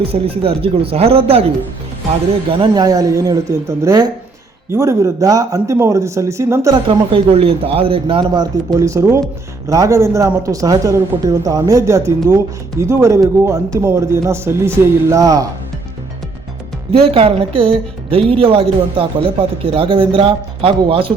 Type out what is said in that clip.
ಸಲ್ಲಿಸಿದ ಅರ್ಜಿಗಳು ಸಹ ರದ್ದಾಗಿವೆ. ಆದರೆ ಘನ ನ್ಯಾಯಾಲಯ ಏನು ಹೇಳುತ್ತೆ ಅಂತಂದರೆ, ಇವರ ವಿರುದ್ಧ ಅಂತಿಮ ವರದಿ ಸಲ್ಲಿಸಿ ನಂತರ ಕ್ರಮ ಕೈಗೊಳ್ಳಿ ಅಂತ. ಆದರೆ ಜ್ಞಾನಭಾರತಿ ಪೊಲೀಸರು ರಾಘವೇಂದ್ರ ಮತ್ತು ಸಹಚರರು ಕೊಟ್ಟಿರುವಂಥ ಅಮೇಧ್ಯ ತಿಂದು ಇದುವರೆಗೂ ಅಂತಿಮ ವರದಿಯನ್ನು ಸಲ್ಲಿಸೇ ಇಲ್ಲ. ಇದೇ ಕಾರಣಕ್ಕೆ ಧೈರ್ಯವಾಗಿರುವಂತಹ ಕೊಲೆಪಾತಕಿ ರಾಘವೇಂದ್ರ ಹಾಗೂ ವಾಸು.